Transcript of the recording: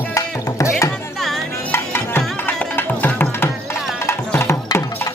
ஏ தந்தானே தாமரப்பூ மாமா.